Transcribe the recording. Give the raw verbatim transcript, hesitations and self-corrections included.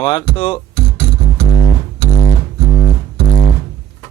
আমার তো।